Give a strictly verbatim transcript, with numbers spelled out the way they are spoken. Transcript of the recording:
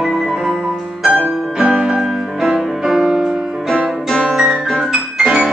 (no speech)